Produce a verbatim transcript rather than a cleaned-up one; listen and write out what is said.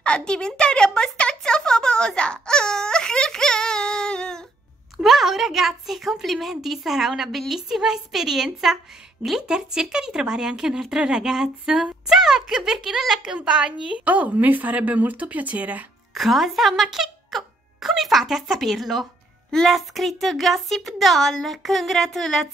A diventare abbastanza famosa. Wow, ragazzi, complimenti, sarà una bellissima esperienza. Glitter, cerca di trovare anche un altro ragazzo. Chuck, perché non l'accompagni? Oh, mi farebbe molto piacere. Cosa? Ma che... Co- come fate a saperlo? L'ha scritto Gossip Doll, congratulazioni.